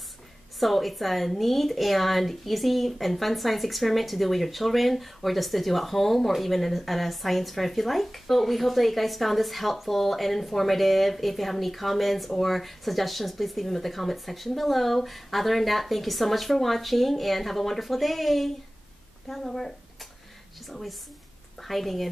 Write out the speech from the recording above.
So it's a neat and easy and fun science experiment to do with your children, or just to do at home, or even at a science fair if you like. But we hope that you guys found this helpful and informative. If you have any comments or suggestions, please leave them in the comment section below. Other than that, thank you so much for watching and have a wonderful day. Bella, she's always hiding in.